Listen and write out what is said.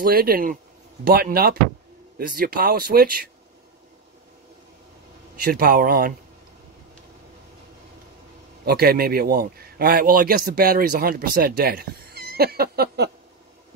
Lid and button up. This is your power switch. Should power on. Okay, maybe it won't. All right, well, I guess the battery's 100% dead.